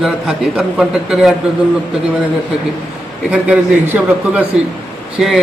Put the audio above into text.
যারা থাকে, কারণ কন্ট্রাক্টরে 8-10 জন লোক থাকে, ম্যানেজার থাকে, এখানকার যে হিসাব রক্ষক আছে সে।